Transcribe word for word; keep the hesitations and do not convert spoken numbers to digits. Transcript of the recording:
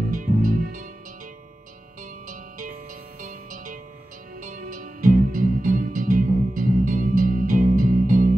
(no speech)